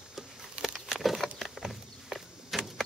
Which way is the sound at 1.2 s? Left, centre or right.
Centre.